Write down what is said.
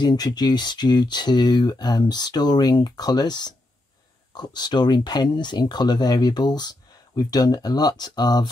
Introduced you to storing colours, storing pens in colour variables. We've done a lot of